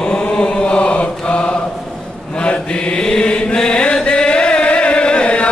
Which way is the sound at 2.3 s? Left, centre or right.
Left.